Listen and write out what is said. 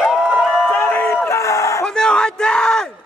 범명 화이팅!